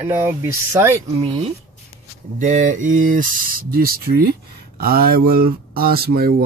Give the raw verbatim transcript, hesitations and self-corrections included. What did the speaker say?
Now beside me there is this tree. I will ask my wife.